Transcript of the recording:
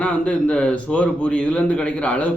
வந்து இந்த சோறு பூரி இதுலேருந்து கிடைக்கிற அளவு.